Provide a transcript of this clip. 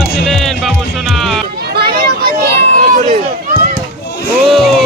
ছিলেন বাবু সোনা। ও।